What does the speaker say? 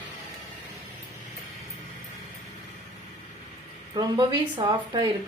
ரொம்பவே சாஃப்டாக இருக்கும்.